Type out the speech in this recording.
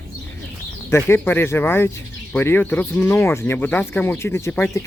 Птахи переживають період розмноження. Будь ласка, мовчіть, не чіпайте.